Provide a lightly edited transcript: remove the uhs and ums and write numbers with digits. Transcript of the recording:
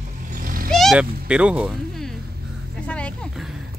De pirujo. ¿Ya sabe de qué?